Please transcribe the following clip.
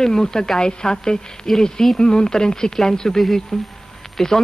Mutter Geiß hatte, ihre sieben munteren Zicklein zu behüten. Besonders.